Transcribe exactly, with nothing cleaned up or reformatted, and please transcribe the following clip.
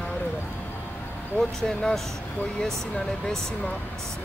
Naroda. Oče naš koji jesi na nebesima,